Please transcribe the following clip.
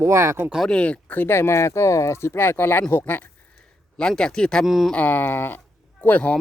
บอกว่าของเขานี่เคยได้มาก็10 ไร่ก็1.6 ล้านนะ หลังจากที่ทำ กล้วยหอม